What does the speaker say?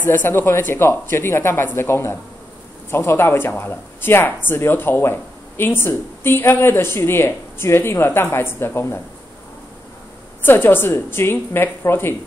质的三度空间结构决定了蛋白质的功能。从头到尾讲完了，现在只留头尾。因此，DNA 的序列决定了蛋白质的功能。这就是 gene make protein。